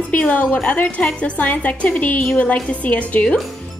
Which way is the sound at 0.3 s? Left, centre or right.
Left.